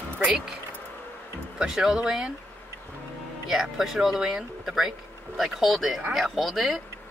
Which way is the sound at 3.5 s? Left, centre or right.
Centre.